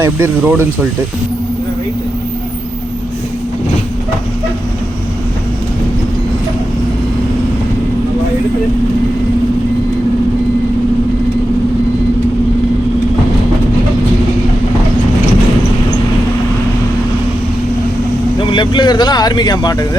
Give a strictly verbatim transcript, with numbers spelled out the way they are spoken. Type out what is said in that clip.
எப்படி இருக்குது ரோடுன்னு சொல்லிட்டு. நம்ம லெஃப்டில் இருக்கிறதெல்லாம் ஆர்மி கேம்ப் மாட்டேங்குது.